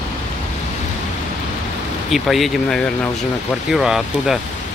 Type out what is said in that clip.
И поедем, наверное, уже на квартиру, а оттуда.